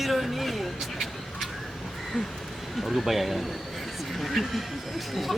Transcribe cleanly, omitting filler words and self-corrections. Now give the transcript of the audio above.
ಅವ್ರಿಗೂ ಭಯ.